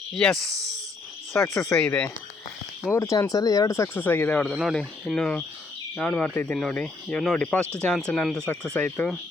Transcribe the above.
S, success ಆಗಿದೆ. ಮೂರು ಚಾನ್ಸಲ್ಲಿ ಎರಡು ಸಕ್ಸಸ್ ಆಗಿದೆ ಅವ್ರದ್ದು. ನೋಡಿ, ಇನ್ನು ನಾನು ಮಾಡ್ತಾಯಿದ್ದೀನಿ ನೋಡಿ. ಇವಾಗ ನೋಡಿ, ಫಸ್ಟ್ ಚಾನ್ಸ್ ನಂದು ಸಕ್ಸಸ್ ಆಯಿತು.